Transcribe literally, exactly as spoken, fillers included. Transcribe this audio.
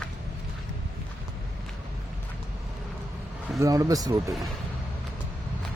ഇത് നമ്മുടെ bus route.